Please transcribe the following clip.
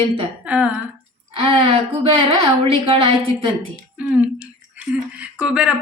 ಅಂತ. ಕುಬೇರ ಹುಳ್ಳಿಕಾಳು ಆಯ್ತಿತ್ತಂತೆ. ಕುಬೇರ.